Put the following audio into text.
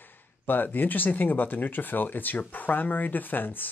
But the interesting thing about the neutrophil, it's your primary defense.